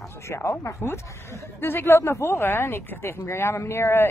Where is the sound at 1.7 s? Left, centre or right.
Left.